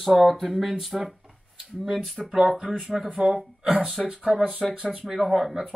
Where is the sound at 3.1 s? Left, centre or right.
Centre.